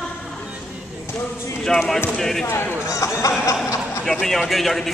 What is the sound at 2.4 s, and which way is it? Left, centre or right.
Speech, left.